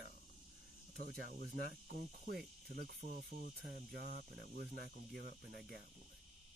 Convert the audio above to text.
I told you I was not going to quit to look for a full-time job, and I was not going to give up, and I got one.